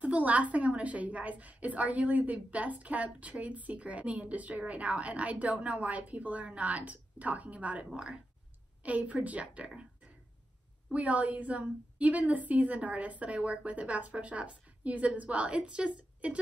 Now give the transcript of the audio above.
So the last thing I want to show you guys is arguably the best kept trade secret in the industry right now, and I don't know why people are not talking about it more. A projector. We all use them. Even the seasoned artists that I work with at Bass Pro Shops use it as well. It just